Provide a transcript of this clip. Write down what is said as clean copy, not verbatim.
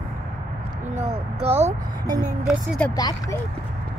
You know, go, and then this is the back brake.